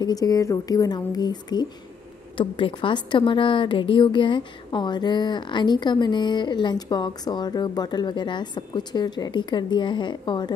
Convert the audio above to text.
की जगह रोटी बनाऊंगी इसकी। तो ब्रेकफास्ट हमारा रेडी हो गया है और अनी का मैंने लंच बॉक्स और बॉटल वगैरह सब कुछ रेडी कर दिया है। और।